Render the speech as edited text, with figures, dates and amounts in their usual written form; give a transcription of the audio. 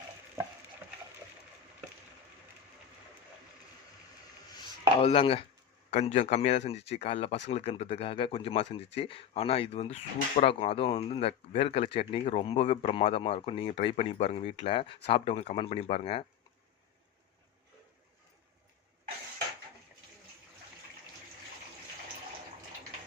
அவ்வளோதாங்க. கொஞ்சம் கம்மியாக தான் செஞ்சிச்சு காலைல பசங்களுக்குன்றதுக்காக கொஞ்சமாக செஞ்சிச்சு. ஆனால் இது வந்து சூப்பராக இருக்கும். அதுவும் வந்து இந்த வேர்க்கடலை சட்னிக்கு ரொம்பவே பிரமாதமாக இருக்கும். நீங்கள் ட்ரை பண்ணி பாருங்கள், வீட்டில் சாப்பிட்டவங்க கமெண்ட் பண்ணி பாருங்கள்.